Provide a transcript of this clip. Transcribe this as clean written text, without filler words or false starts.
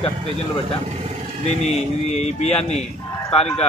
స్టేషన్లో పెట్టాం. ఈ బియ్యాన్ని స్థానిక.